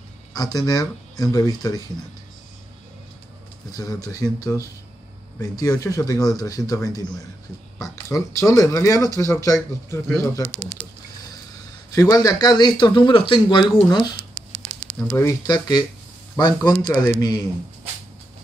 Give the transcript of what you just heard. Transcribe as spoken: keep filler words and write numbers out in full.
A tener en revista original. Este es el trescientos veintiocho, yo tengo del trescientos veintinueve. Sí, pack. Son, son en realidad los tres Archai, los tres primeros Archai juntos. Yo igual de acá, de estos números, tengo algunos en revista que van contra de mi.